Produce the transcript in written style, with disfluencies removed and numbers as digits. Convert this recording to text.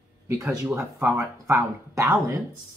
Because you will have found balance.